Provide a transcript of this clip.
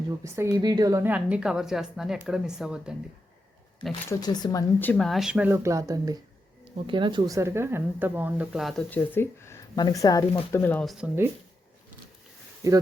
చూపిస్తే ఈ వీడియోలోనే అన్నీ కవర్ చేస్తున్నాను, ఎక్కడ మిస్ అవ్వద్దండి. నెక్స్ట్ వచ్చేసి మంచి mash melo cloth అండి. ఓకేనా? చూసారుగా ఎంత బాగుందో క్లాత్ వచ్చేసి. మనకి శారీ మొత్తం ఇలా వస్తుంది. ఇది.